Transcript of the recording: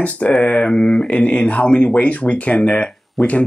In how many ways we can.